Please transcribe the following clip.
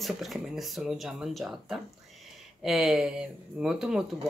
Perché me ne sono già mangiata. È molto molto buona.